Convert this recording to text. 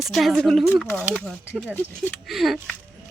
টাচগুলো। ঠিক আছে।